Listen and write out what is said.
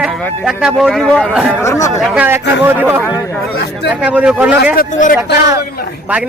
একটা বউ দিব, একটা বউ দিব, একটা বউ দিব কর্ণকে, একটা।